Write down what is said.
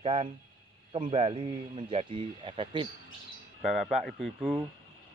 Kembali menjadi efektif. Bapak-bapak, ibu-ibu,